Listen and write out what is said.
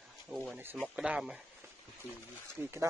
អូអានេះស្មុកក្តាមស្ពីក្តាម។